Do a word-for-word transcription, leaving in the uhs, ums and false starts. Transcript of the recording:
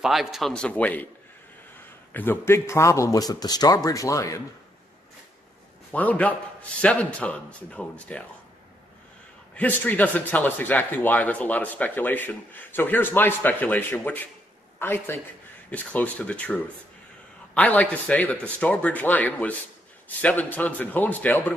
Five tons of weight. And the big problem was that the Starbridge Lion wound up seven tons in Honesdale. History doesn't tell us exactly why. There's a lot of speculation. So here's my speculation, which I think is close to the truth. I like to say that the Starbridge Lion was seven tons in Honesdale, but it